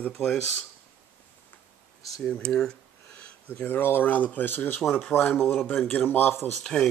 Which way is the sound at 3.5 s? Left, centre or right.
Left.